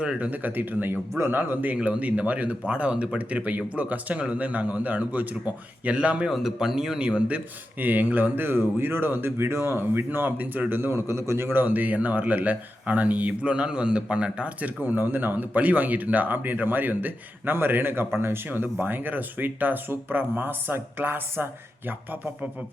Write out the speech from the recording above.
சொல்லிட்டு வந்து கத்திட்டு இருந்தேன். எவ்வளோ நாள் வந்து எங்களை வந்து இந்த மாதிரி வந்து பாடா வந்து படுத்திருப்பேன், எவ்வளோ கஷ்டங்கள் வந்து நாங்கள் வந்து அனுபவிச்சிருப்போம். எல்லாமே வந்து பண்ணியும் நீ வந்து எங்களை வந்து உயிரோட வந்து விடணும் அப்படின்னு சொல்லிட்டு வந்து உனக்கு வந்து கொஞ்சம் கூட வந்து என்ன வரல. ஆனால் நீ இவ்வளோ நாள் வந்து பண்ண டார்ச்சருக்கு உன்னை வந்து நான் வந்து பழி வாங்கிட்டேன்டா அப்படின்ற மாதிரி வந்து நம்ம ரேணுகா பண்ண விஷயம் வந்து பயங்கர ஸ்வீட்டாக, சூப்பராக, மாசாக, கிளாஸாக, எப்பா.